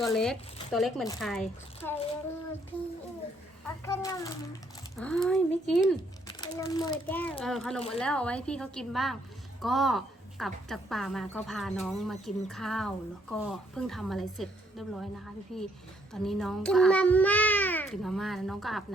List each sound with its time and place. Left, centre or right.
0.0 s a woman's voice: centre
3.8 s a child's voice: centre